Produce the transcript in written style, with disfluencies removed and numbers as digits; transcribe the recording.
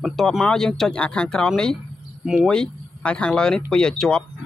បន្ទាប់មកយើងចុចអាខាងក្រោមនេះ1ហើយខាងលើនេះ2ឲ្យជាប់។